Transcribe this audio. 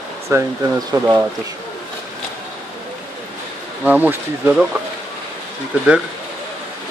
Szerintem ez csodálatos. Már most izzadok, mint a dög.